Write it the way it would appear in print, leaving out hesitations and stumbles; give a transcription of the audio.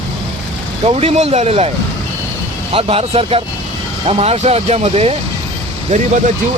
कवडीमोल झालेला आहे. आज भारत सरकार ह्या महाराष्ट्र राज्यामध्ये गरिबाचा जीव.